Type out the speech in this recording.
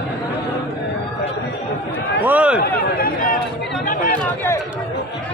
ओए।